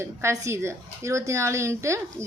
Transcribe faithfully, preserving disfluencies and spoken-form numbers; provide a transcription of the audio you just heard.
கடைசி இது இருபத்தி நாலு இன்ட்டு.